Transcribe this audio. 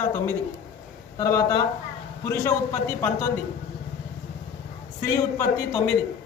9. తర్వాత పురుష ఉత్పత్తి 19, స్త్రీ ఉత్పత్తి 9.